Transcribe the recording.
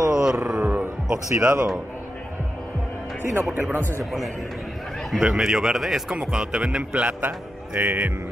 Oxidado. Sí, no, porque el bronce se pone así. Medio verde. Es como cuando te venden plata en